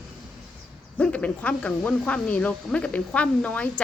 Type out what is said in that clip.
มันก็เป็นความกังวลความนี่แล้วมันก็เป็นความน้อยใจ